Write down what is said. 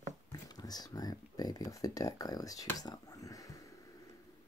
This is my baby off the deck. I always choose that one.